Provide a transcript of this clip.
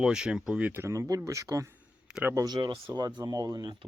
Молочуємо повітряну бульбочку. Треба вже розсилати замовлення.